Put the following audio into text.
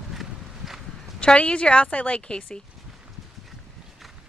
Try to use your outside leg, Casey.